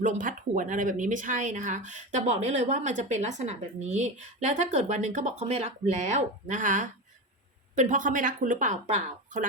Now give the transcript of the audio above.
ลมพัดหวนอะไรแบบนี้ไม่ใช่นะคะ แต่บอกได้เลยว่ามันจะเป็นลักษณะแบบนี้ แล้วถ้าเกิดวันหนึ่งเขาบอกเขาไม่รักคุณแล้วนะคะ เป็นเพราะเขาไม่รักคุณหรือเปล่าเปล่าเขารัก